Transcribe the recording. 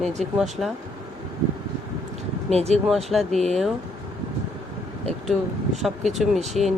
Magic মশলা। Magic মশলা দিয়েও একটু সব কিছু মিশিয়ে।